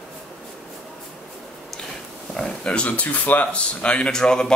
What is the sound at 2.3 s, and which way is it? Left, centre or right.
Speech, centre.